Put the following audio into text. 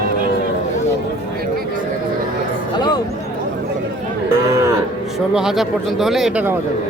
16,000 পর্যন্ত হলে এটা দেওয়া যাবে।